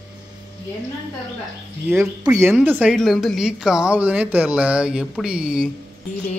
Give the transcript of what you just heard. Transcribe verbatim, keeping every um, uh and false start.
என்னன்னு தெரியல. எப்படி எந்த சைடுல இருந்து லீக் ஆகுதுன்னே தெரில. எப்படி? வீடே.